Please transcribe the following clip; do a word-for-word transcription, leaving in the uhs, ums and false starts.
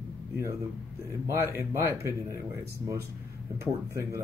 You know, the in my in my opinion anyway, it's the most important thing that